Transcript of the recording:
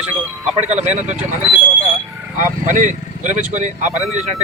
అప్పటికల్లా మేనత్ వచ్చి మంగళగిరి తర్వాత ఆ పని విరమించుకొని ఆ పని ఎందుకు చేసినట్టే.